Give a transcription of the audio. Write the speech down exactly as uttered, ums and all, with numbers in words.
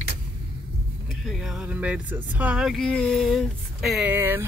Okay, y'all, I made it to Target, and